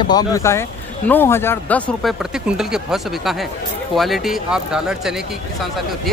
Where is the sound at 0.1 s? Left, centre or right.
Centre.